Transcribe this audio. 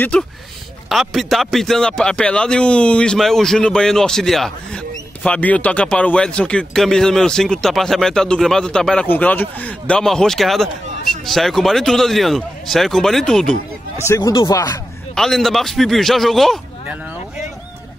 Tá apitando a pelada e o Ismael, o Júnior Baiano auxiliar. Fabinho toca para o Edson, que camisa número 5, tá passa a metade do gramado, trabalha com o Cláudio, dá uma rosca errada. Saiu com bola em tudo, Adriano. Saiu com bola em tudo. Segundo o VAR, além da Marcos Pipiu, já jogou? Não.